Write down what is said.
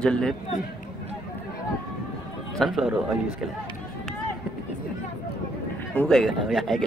Jalebi sunflower oil use केलाय. हो काय? आहे.